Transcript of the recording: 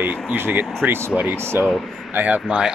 I usually get pretty sweaty, so I have my